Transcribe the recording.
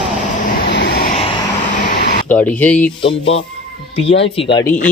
गाड़ी है एकदम VIP गाड़ी।